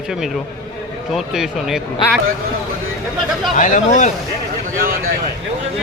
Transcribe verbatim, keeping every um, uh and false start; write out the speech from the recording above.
છે મિત્રો, ચોત્રીસો ને એક રૂપિયા. હાલ અમોલ.